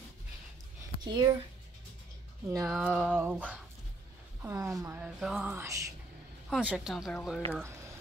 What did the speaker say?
Here? No. Oh my gosh. I'll check down there later.